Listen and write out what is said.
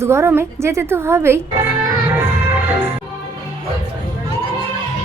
গরমে যেতে তো হবেই।